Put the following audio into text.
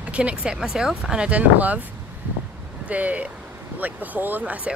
I couldn't accept myself, and I didn't love the whole of myself.